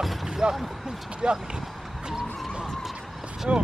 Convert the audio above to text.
Yak. Yak.